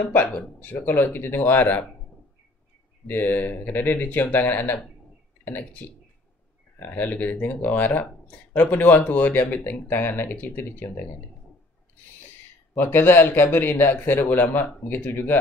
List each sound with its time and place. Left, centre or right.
0.1 s a man's voice: left
3.1 s a man's voice: left
6.8 s speech: left
12.7 s a man's voice: left